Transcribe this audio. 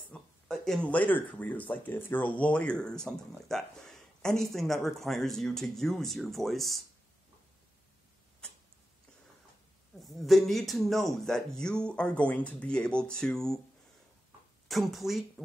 In later careers, like if you're a lawyer or something like that, anything that requires you to use your voice, they need to know that you are going to be able to complete